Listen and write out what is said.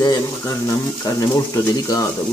Carne molto delicata.